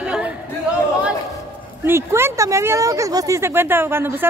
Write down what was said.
Ni cuenta me había dado que vos te diste cuenta cuando empezó.